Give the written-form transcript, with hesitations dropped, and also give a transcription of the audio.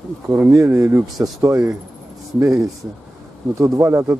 Корнелія, люб ся стоїть, сміє ся. Ну то 2 лята.